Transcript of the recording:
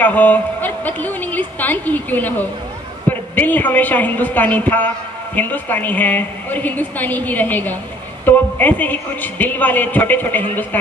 हो और पतलून इंग्लिस्तान की ही क्यों न हो, पर दिल हमेशा हिंदुस्तानी था, हिंदुस्तानी है और हिंदुस्तानी ही रहेगा। तो अब ऐसे ही कुछ दिल वाले छोटे छोटे हिंदुस्तानी।